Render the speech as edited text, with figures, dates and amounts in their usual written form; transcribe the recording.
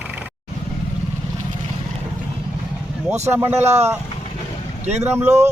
మోస్రా మండల కేంద్రంలో.